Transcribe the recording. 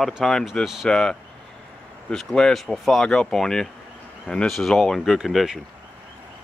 Lot of times this glass will fog up on you, and this is all in good condition.